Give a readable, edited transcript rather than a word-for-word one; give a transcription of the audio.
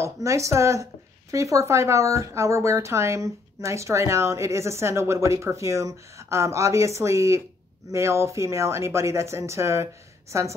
Nice 3, 4, 5 hour wear time. Nice dry down. It is a sandalwood woody perfume. Obviously, male, female, anybody that's into scents.